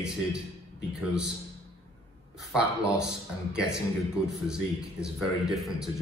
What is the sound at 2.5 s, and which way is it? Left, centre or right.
A man's voice, centre.